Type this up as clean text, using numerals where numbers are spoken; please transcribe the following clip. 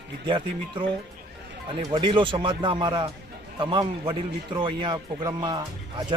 વિદ્યાર્થી મિત્રો અને વડીલો, સમાજના અમારા તમામ વડીલ મિત્રો અહીંયા પ્રોગ્રામમાં હાજર.